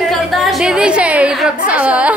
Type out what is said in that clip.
Di DJ Roxana.